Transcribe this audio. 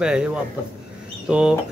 پیسے واپس۔ تو۔